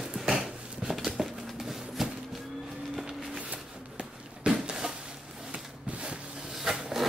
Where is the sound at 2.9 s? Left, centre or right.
Centre.